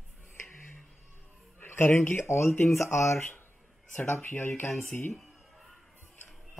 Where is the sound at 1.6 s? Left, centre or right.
Left.